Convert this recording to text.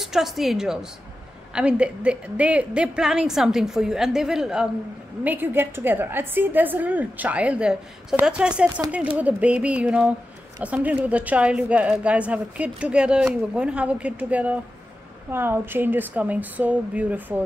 Trust the angels. I mean, they're planning something for you, and they will make you get together. I see there's a little child there. So that's why I said something to do with the baby, you know, or something to do with the child. You guys have a kid together. You were going to have a kid together. Wow, change is coming. So beautiful.